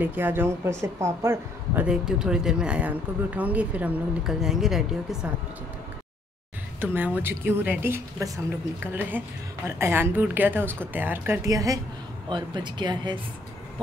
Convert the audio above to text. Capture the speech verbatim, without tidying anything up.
लेके आ जाऊँ ऊपर से पापड़, और देखती हूँ थोड़ी देर में अयान को भी उठाऊंगी, फिर हम लोग निकल जाएंगे रेडी होके सात बजे तक। तो मैं हो चुकी हूँ रेडी, बस हम लोग निकल रहे हैं। और अयान भी उठ गया था, उसको तैयार कर दिया है। और बज गया है।